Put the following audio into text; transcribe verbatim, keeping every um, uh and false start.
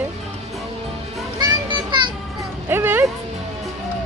Ben de taktım. Evet.